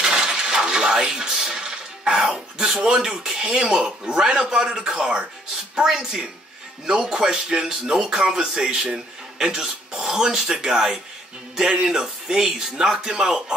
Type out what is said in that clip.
Lights out. This one dude came up, ran up out of the car, sprinting, no questions, no conversation, and just punched the guy dead in the face, knocked him out.